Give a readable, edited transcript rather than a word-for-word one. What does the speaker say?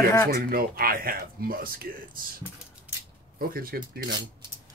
I just wanted to know I have muskets. Okay, just kidding. You can have them.